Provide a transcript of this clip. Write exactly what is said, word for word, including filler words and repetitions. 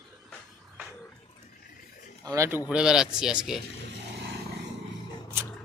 আমরা একটু ঘুরে বেড়াচ্ছি আজকে।